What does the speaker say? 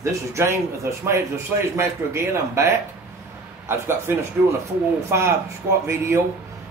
This is James, the Sledgemaster again. I'm back. I just got finished doing a 405 squat video.